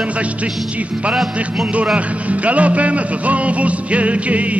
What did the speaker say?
Zaś czyści w paradnych mundurach, galopem w wąwóz wielkiej.